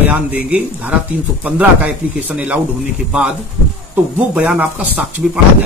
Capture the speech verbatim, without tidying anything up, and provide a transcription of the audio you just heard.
बयान देंगे धारा तीन सौ पंद्रह का एप्लीकेशन अलाउड होने के बाद, तो वो बयान आपका साक्ष्य में पढ़ा जाए।